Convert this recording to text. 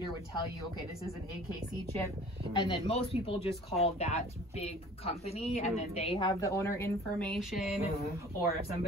Would tell you, okay, this is an AKC chip, and then most people just call that big company, and then they have the owner information. Or if somebody